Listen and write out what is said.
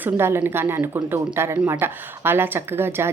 ఉండాలని కానీ అనుకుంటూ ఉంటారనమాట. అలా చక్కగా.